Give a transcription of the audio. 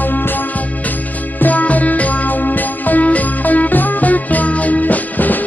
(no speech)